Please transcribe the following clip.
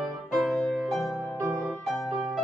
(no speech)